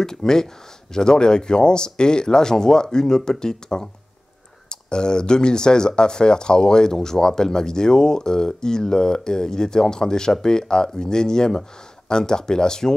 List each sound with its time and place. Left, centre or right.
0.0 s speech: centre